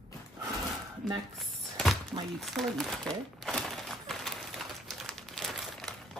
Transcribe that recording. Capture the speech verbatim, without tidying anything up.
Next, my utility kit.